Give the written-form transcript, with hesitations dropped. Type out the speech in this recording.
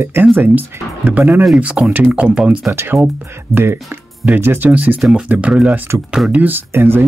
The enzymes, the banana leaves contain compounds that help the digestion system of the broilers to produce enzymes.